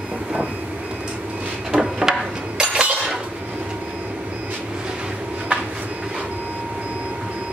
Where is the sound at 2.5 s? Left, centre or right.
Right.